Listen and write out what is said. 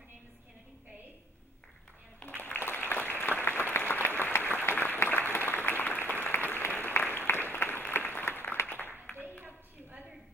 Her name is Kennedy Faith. And they have two other